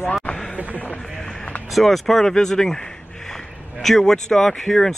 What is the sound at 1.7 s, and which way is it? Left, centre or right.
Speech, centre.